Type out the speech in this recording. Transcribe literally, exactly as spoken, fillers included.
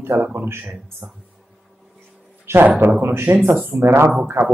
Alla conoscenza. Certo, la conoscenza assumerà vocabolari.